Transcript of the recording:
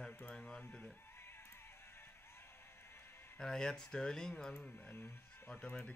Have to hang on to them. And I had Sterling on and automatic.